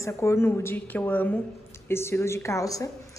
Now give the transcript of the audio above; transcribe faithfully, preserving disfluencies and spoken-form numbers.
Essa cor nude, que eu amo, estilo de calça.